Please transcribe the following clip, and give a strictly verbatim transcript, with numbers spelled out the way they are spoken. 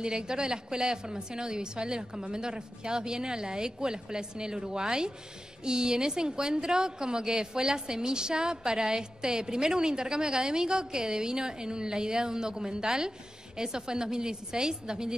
El director de la Escuela de Formación Audiovisual de los Campamentos Refugiados viene a la E C U, a la Escuela de Cine del Uruguay, y en ese encuentro como que fue la semilla para este, primero un intercambio académico que devino en la idea de un documental. Eso fue en dos mil dieciséis, dos mil diecisiete.